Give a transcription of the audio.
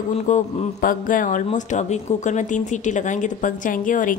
उनको पक गए ऑलमोस्ट। अभी कुकर में 3 सीटी लगाएंगे तो पक जाएंगे। और एक